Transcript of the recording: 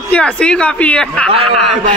हंसी काफी है।